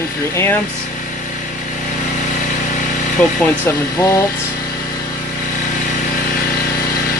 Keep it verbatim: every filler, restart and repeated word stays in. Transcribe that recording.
Three amps, twelve point seven volts.